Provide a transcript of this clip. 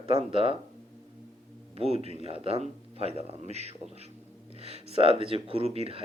Da bu dünyadan faydalanmış olur. Sadece kuru bir